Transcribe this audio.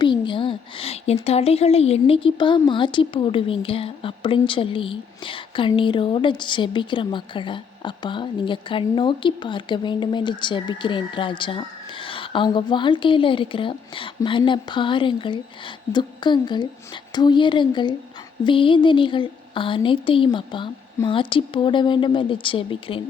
என் தடைகளை என்னைக்குப்பா மாற்றி போடுவீங்க அப்படின்னு சொல்லி கண்ணீரோடு ஜெபிக்கிற மக்களை அப்பா நீங்கள் கண்ணோக்கி பார்க்க வேண்டும் என்று ஜெபிக்கிறேன் ராஜா. அவங்க வாழ்க்கையில் இருக்கிற மன பாரங்கள், துக்கங்கள், துயரங்கள், வேதனைகள் அனைத்தையும் அப்பா மாற்றி போட வேண்டும் என்று ஜெபிக்கிறேன்.